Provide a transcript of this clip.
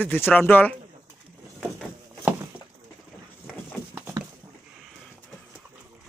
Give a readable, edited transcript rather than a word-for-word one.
Diserondol.